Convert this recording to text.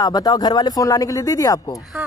बताओ, घर वाले फोन लाने के लिए दे दिया आपको? हाँ।